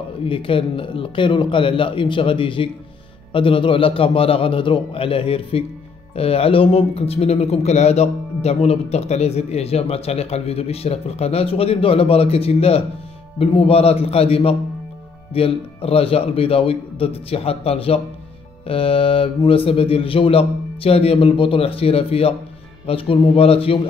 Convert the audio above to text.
اللي كان القيل والقال على إمتى غادي يجي. غادي نهضروا على كامارا، غنهضروا على هيرفي. على العموم كنتمنى منكم كالعادة تدعمونا بالضغط على زر الإعجاب مع التعليق على الفيديو، الاشتراك في القناة. وغادي نبداو على بركة الله بالمباراة القادمة ديال الرجاء البيضاوي ضد اتحاد طنجه. بالمناسبة ديال الجولة الثانية من البطولة الاحترافية، غتكون مباراة يوم.